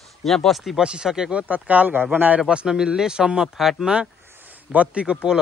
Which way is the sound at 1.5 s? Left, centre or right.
Right.